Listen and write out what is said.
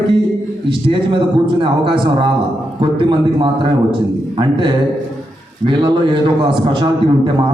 ఈ స్టేజ్ మీద కూర్చునే అవకాశం రాలా, కొద్ది మందికి మాత్రమే వచ్చింది. అంటే వీళ్ళలో ఏదో ఒక స్పెషాలిటీ ఉంటే.